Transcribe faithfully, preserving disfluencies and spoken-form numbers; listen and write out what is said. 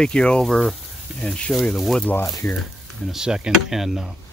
Take you over and show you the woodlot here in a second, and uh,